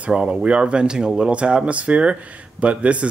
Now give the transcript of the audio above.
Throttle. We are venting a little to atmosphere, but this is